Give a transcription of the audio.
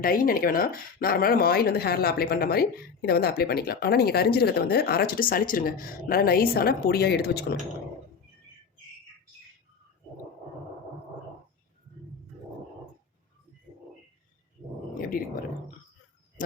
Tie நினைக்க வேணாம். நார்மலாக நம்ம ஆயில் வந்து ஹேரில் அப்ளை பண்ணுற மாதிரி இதை வந்து அப்ளை பண்ணிக்கலாம். ஆனால் நீங்கள் கருஞ்சீரகத்தை வந்து அரைச்சிட்டு சலிச்சிருங்க. நல்லா நைஸான பொடியாக எடுத்து வச்சுக்கணும். எப்படி இருக்கு பாருங்க.